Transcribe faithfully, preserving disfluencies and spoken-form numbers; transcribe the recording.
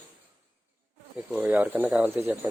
మీకు ఎవరికైనా కావాలంటే చెప్పండి.